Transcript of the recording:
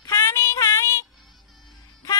卡咪卡咪。